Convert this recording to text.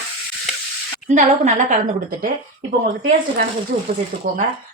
இந்த அளவுக்கு நல்லா கலந்து கொடுத்துட்டு இப்போ உங்களுக்கு டேஸ்ட்டுக்கு அனுசரித்து உப்பு சேர்த்துக்கோங்க.